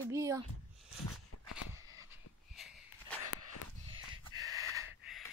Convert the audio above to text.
Bio.